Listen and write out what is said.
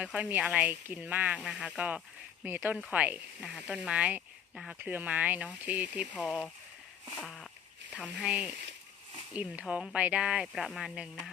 ไม่ค่อยมีอะไรกินมากนะคะ ก็มีต้นข่อยนะคะ ต้นไม้นะคะ เครือไม้เนาะที่พอ ทำให้ อิ่มท้องไปได้ประมาณหนึ่งนะคะ